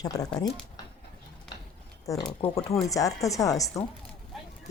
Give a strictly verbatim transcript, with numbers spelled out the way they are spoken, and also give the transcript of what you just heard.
अशा प्रकारे. तर कोकट होळीचा अर्थच हा असतो.